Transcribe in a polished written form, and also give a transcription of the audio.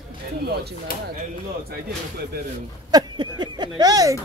Too much na A lot. I didn't make ebere. Hey.